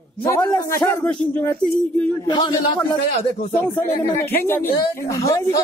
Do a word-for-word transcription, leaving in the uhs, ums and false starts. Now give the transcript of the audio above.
Sola sar go shin junga ti yu yu. हाँ, देखो। Song sa ne।